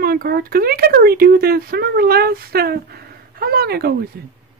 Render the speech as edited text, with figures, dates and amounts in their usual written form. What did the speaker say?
Cards, because we gotta redo this. Remember last, how long ago was it?